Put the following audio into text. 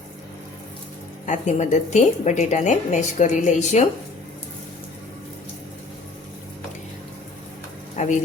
હાથની મદદથી બટેટાને મેશ કરી લઈશું. આવી.